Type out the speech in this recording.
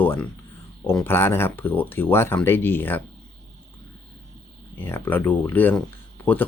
ส่วน องค์พระนะครับถือว่าทำได้ดีครับ นี่ครับเราดูเรื่องพุทธ